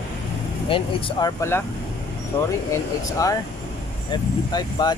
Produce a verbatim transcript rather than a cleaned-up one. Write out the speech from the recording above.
N H R pala. Sorry, N H R F D type body.